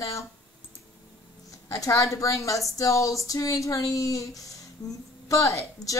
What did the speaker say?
Now. I tried to bring my dolls to eternity, but